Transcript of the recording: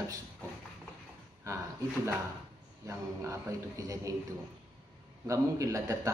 Nah, itulah yang apa itu kejadian itu. Nggak mungkin lah tertahan.